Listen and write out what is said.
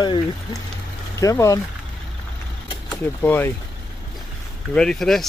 Come on. Good boy. You ready for this?